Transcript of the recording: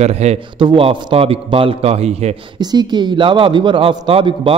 है तो वो आफ्ताब इकबाल का ही है। इसी के अलावा वीवर आफ्ताब इकबाल।